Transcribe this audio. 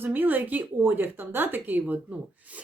Зрозуміло, який одяг там, да, такий от, ну.